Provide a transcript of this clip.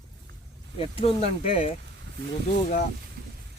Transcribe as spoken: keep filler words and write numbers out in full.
ఎట్లుందంటే మృదువుగా.